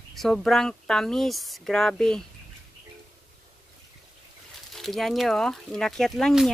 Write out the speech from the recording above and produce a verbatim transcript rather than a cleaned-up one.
Sobrang tamis. Grabe. Tingnan nyo, oh. Inakyat lang niya.